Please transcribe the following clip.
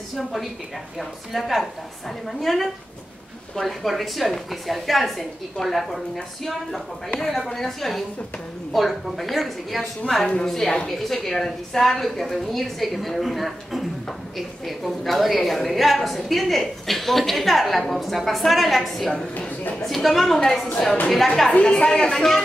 Decisión política, digamos, si la carta sale mañana, con las correcciones que se alcancen y con la coordinación, los compañeros de la coordinación o los compañeros que se quieran sumar, no sé, eso hay que garantizarlo, hay que reunirse, hay que tener una computadora y arreglarlo, ¿se entiende? Concretar la cosa, pasar a la acción. Si tomamos la decisión que la carta salga mañana,